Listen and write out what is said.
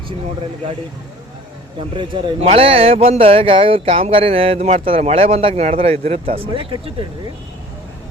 ನೋಡ್ರಿ ಇಲ್ಲಿ ಗಾಡಿ ಟೆಂಪ್ರೇಚರ್. ಮಳೆ ಬಂದಾಗ ಇವ್ರು ಕಾಮಗಾರಿ ಇದು ಮಾಡ್ತಿದ್ರೆ, ಮಳೆ ಬಂದಾಗ ನಡೆದ್ರೆ ಇದಿರುತ್ತ? ಮಳೆ ಕಚ್ಚುತ್ತೇನ್ರಿ?